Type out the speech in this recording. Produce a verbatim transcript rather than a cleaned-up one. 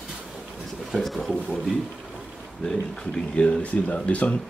This affects the whole body, there, including here. You see that this one.